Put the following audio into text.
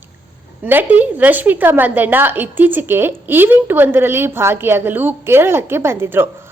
ನಟಿ ರಶ್ಮಿಕಾ ಮಂದಣ್ಣ ಇತ್ತೀಚೆಗೆ ಈವೆಂಟ್ ಒಂದರಲ್ಲಿ ಭಾಗಿಯಾಗಲು ಕೇರಳಕ್ಕೆ ಬಂದಿದ್ರು.